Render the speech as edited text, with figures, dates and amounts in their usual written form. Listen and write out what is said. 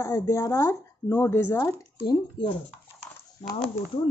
There are no desert in Europe. Now go to